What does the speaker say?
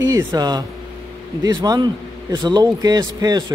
This one is a low gas pressure.